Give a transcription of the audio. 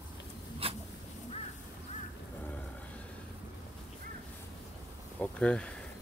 Okay.